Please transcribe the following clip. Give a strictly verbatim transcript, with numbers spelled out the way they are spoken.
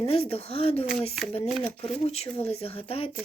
Не здогадували себе, не накручували, загадайте.